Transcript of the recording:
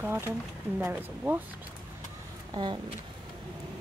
Garden, and there is a wasp.